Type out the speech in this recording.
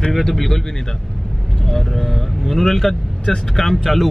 Freeway तो बिल्कुल भी नहीं था और मोनोरेल का जस्ट काम चालू।